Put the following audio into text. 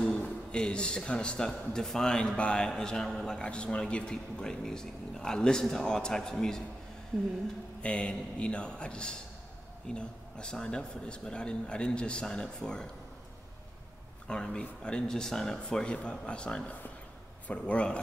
Is kind of stuck, defined by a genre. Like, I just want to give people great music. You know, I listen to all types of music. And, you know, I just, you know, I signed up for this, but I didn't just sign up for R&B. I didn't just sign up for hip hop. I signed up for the world.